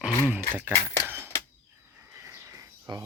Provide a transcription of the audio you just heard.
แต่กะ ก็